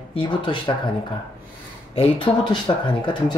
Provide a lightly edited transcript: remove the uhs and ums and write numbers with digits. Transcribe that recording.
2부터 시작하니까 A2부터 시작하니까 등차.